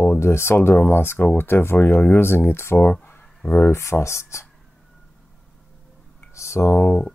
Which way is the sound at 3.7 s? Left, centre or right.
Left.